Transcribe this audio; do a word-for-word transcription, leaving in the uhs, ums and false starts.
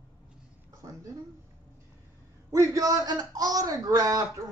Clendening. We've got an autographed